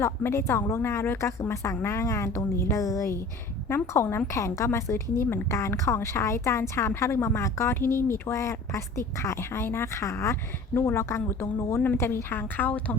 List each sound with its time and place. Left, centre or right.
0.0 s a woman's voice: left